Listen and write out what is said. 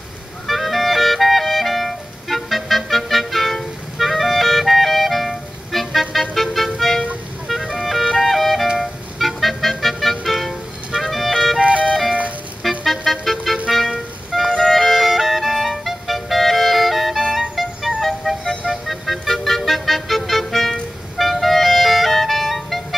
(no speech)